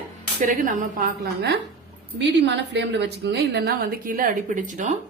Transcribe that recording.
பிறகு நம்ம பார்க்கலாங்க. மீடியமான ஃப்ளேம்ல வச்சுக்கோங்க, இல்லைன்னா வந்து கீழே அடி பிடிச்சிடும்.